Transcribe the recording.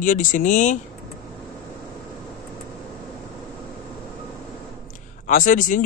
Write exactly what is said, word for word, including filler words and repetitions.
Dia di sini A C di sini.